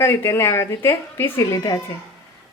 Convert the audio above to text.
કરી તેને આ રીતે પીસી લીધા છે.